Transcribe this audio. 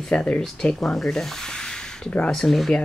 Feathers take longer to draw, so maybe I